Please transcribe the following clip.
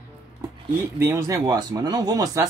E vem uns negócios, mano. Eu não vou mostrar.